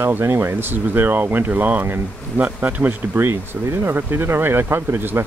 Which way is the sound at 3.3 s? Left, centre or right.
Right.